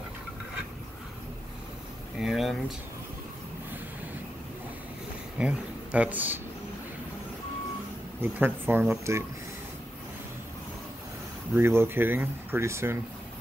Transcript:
And yeah, that's the print farm update. Relocating pretty soon.